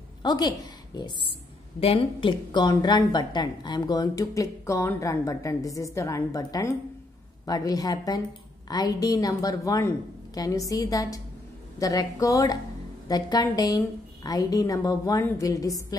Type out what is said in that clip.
Okay, yes. Then click on run button. I am going to click on run button. This is the run button. What will happen? ID number 1. Can you see that? The record that contain ID number 1 will display.